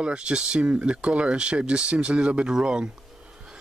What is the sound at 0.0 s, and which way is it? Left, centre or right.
Speech, centre.